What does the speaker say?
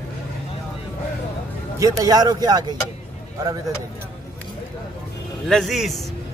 ये तैयार होके आ गई है। और अब इधर देखिए लजीज।